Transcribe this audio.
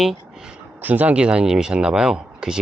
군산기사님이셨나봐요. 그